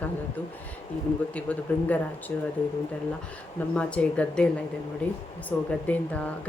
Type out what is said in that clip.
ಕಾಲದ್ದು. ಈಗ ನಿಮ್ಗೆ ಗೊತ್ತಿರ್ಬೋದು, ಭೃಂಗರಾಜ್ ಅದು ಇದು ಅಂತೆಲ್ಲ. ನಮ್ಮ ಆಚೆ ಗದ್ದೆ ಎಲ್ಲ ಇದೆ ನೋಡಿ. ಸೊ ಗದ್ದೆಯಿಂದ.